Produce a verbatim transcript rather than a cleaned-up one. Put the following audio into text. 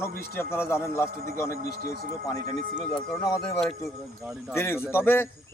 বৃষ্টি আপনারা জানেন, লাস্টের দিকে অনেক বৃষ্টি হয়েছিল, পানি টানি ছিল, যার কারণে আমাদের এবার একটু দেরি হয়েছে। তবে।